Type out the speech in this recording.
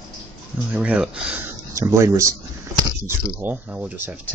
Well, here we have it. Our blade retention screw hole. Now we'll just have to